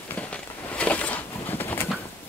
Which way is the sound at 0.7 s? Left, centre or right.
Left.